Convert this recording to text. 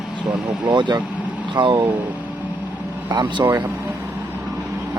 ส่วน6ล้อจะเข้า ตามซอยครับ